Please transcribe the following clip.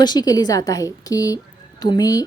अशी केली जात आहे की तुम्ही.